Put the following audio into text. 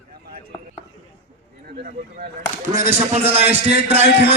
पुन्हा एकदा शफल झाला आहे, स्ट्रेट ड्राईव्ह.